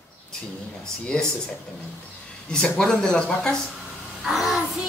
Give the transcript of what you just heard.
Sí, así es exactamente. ¿Y se acuerdan de las vacas? Ah, sí.